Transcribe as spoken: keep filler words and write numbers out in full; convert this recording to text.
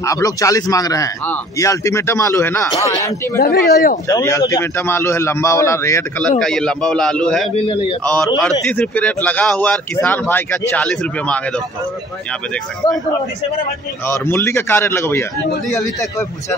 आप लोग चालीस मांग रहे हैं। हाँ। ये अल्टीमेटम आलू है ना? हाँ, ये अल्टीमेटम आलू है, लंबा वाला रेड कलर का ये लंबा वाला आलू है और अड़तीस रुपये रेट लगा हुआ है। किसान भाई का चालीस रुपये मांगे दोस्तों, यहाँ पे देख सकते हैं। और मूली का क्या रेट लगा भैया? मूली अभी तक कोई पूछा।